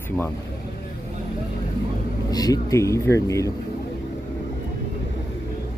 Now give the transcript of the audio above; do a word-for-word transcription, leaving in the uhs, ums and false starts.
Mano. G T I vermelho.